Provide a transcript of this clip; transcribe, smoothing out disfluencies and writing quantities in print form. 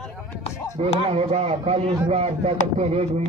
देखना होगा काली इस बार क्या करते हैं रेड में।